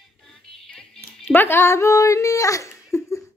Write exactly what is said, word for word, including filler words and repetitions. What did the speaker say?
Bak abi oynuyor.